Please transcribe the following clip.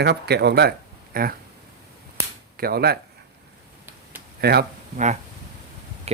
นะครับ แกะออกได้อ่ะ แกะออกได้ นะครับมา